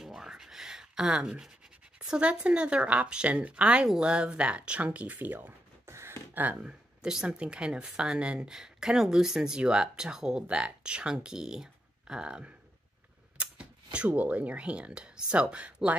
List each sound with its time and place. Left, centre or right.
0.0 s a sound: centre
2.0 s speech: centre
13.9 s speech: centre